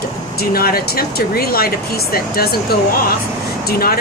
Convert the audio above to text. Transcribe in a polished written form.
Do not attempt to relight a piece that doesn't go off. Do not